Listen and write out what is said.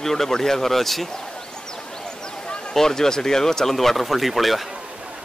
ବି ଗୋଟେ ବଢ଼ିଆ ଘର ଅଛି। ପରେ ଯିବା ସେଠିକି ଆଗ। ଚାଲନ୍ତୁ, ୱାଟରଫଲ୍ ଟିକେ ପଳେଇବା।